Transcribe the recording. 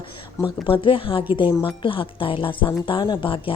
ಮದುವೆ ಆಗಿದೆ, ಮಕ್ಕಳು ಆಗ್ತಾ ಇಲ್ಲ, ಸಂತಾನ ಭಾಗ್ಯ.